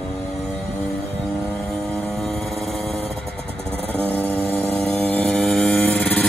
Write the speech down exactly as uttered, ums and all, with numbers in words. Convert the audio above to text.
(no speech)